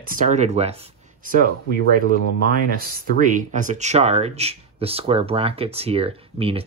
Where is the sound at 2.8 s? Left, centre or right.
Right.